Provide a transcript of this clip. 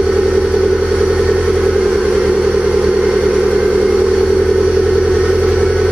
(no speech)